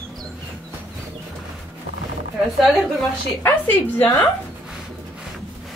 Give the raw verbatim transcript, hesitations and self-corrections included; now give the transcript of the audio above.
Euh, ça a l'air de marcher assez bien.